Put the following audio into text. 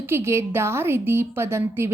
ಬದುಕಿಗೆ ದಾರಿದೀಪದಂತಿವೆ.